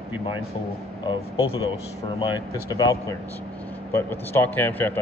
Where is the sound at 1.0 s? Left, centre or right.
Left.